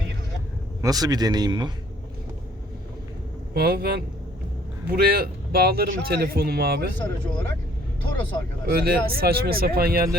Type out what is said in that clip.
Nasıl bir deneyim bu? Vallahi ben buraya bağlarım telefonumu abi. Polis aracı olarak Toros arkadaşlar. Yani Öyle saçma böyle bir sapan yerlere.